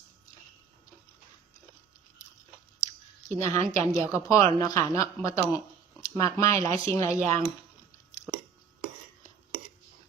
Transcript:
กินอาหารจานเดียวก็พอแล้วเนาะค่ะเนาะ บ่ต้องมากมายหลายสิ่งหลายอย่าง